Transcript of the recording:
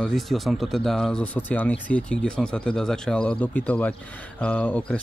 Zistil som to teda zo sociálnych sietí, kde som sa teda začal dopytovať. Okres.